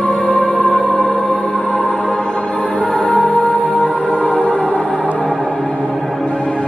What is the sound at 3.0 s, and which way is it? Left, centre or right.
Music, left.